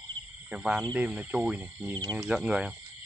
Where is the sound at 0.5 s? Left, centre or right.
Centre.